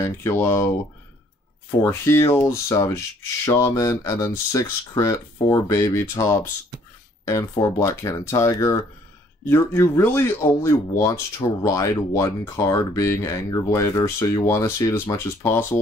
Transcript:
Ankylo, 4 Heals, Savage Shaman, and then 6 Crit, 4 Baby Tops, and 4 Black Cannon Tiger. You really only want to ride one card being Angerblader, so you want to see it as much as possible.